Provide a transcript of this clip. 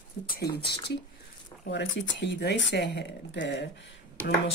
تحيد شتي وراه تيتحيد غير ساهل.